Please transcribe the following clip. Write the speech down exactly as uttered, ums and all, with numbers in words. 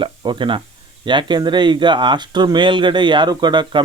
ಓಕೆನಾ? ಯಾಕೆಂದರೆ ಈಗ ಅಷ್ಟ್ರ ಮೇಲ್ಗಡೆ ಯಾರು ಕೂಡ.